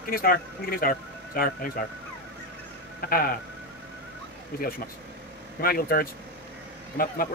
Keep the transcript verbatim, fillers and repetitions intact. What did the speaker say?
Give me a star. Give me a star. Star. I think star. Ha ha. Where's the other schmucks? Come on, you little turds. Come up, come up.